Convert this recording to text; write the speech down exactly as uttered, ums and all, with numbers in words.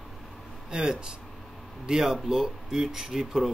Evet. Diablo üç Reaper of